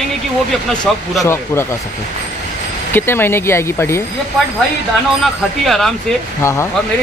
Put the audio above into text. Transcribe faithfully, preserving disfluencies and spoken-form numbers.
कि वो भी अपना शौक पूरा शौक पूरा कर सके। कितने महीने की आएगी पड़ी है ये पट भाई? दाना वाना खाती है आराम से। हाँ हाँ। और मेरे।